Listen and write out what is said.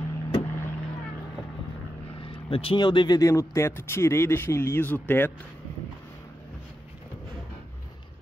Eu tinha o DVD no teto, tirei, deixei liso o teto.